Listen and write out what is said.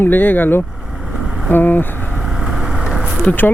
লেগে গেল। তো চলো।